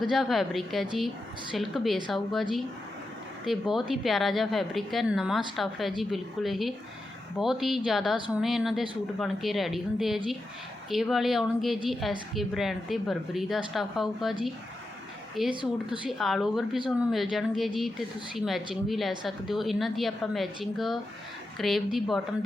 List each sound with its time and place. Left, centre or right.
0.0 s a woman's voice: centre
15.4 s a woman's voice: centre